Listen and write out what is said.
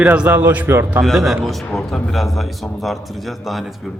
Biraz daha loş bir ortam, değil mi? Biraz Daha loş bir ortam, biraz daha ISO'muzu arttıracağız. Daha net görüntü.